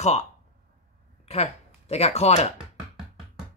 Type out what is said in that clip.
Caught. Okay. They got caught up.